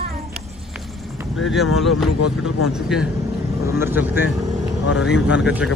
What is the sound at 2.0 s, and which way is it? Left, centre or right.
Speech, left.